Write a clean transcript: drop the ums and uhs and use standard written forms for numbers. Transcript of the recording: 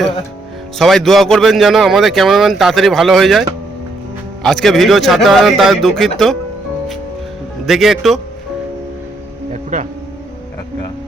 সবাই দোয়া করবেন যেন আমাদের ক্যামেরাম্যান তাড়াতাড়ি ভালো হয়ে যায়। আজকে ভিডিও ছাড়তে পারলাম তার দুঃখিত। দেখি একটু। একটা। একটা।